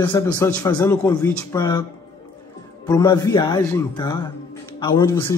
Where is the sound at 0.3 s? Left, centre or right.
Centre.